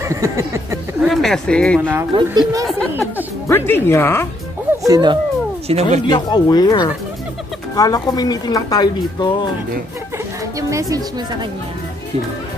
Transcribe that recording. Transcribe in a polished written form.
Ano message? Birthday message. Birthday niya? Sino? Sino birthday? Ay, hindi ako aware. Kala ko may meeting lang tayo dito. Hindi. Yung message mo sa kanya. Sino?